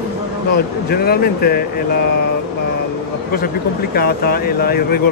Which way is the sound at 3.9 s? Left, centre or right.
Left.